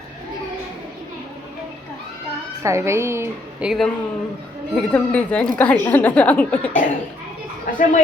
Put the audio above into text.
काय बाई, एकदम एकदम डिझाईन काढला ना रांगोळी. असं.